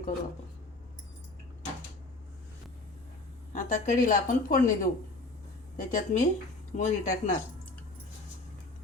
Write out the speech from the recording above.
करू आपण. आता कढीला आपण फोडणी देऊ. त्याच्यात मी मोहरी टाकणार.